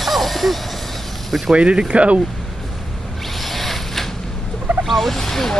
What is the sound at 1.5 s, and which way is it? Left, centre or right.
Speech, centre.